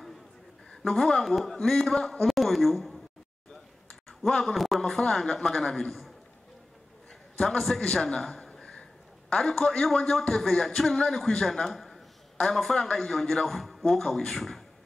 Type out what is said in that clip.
Ni ukuvuga ngo niba umunyu wagomba kugura amafaranga 200 cyangwa se 100, ariko iyo bongeyeho TVA 18%, aya mafaranga yiyongeraho, wowe ukawishura.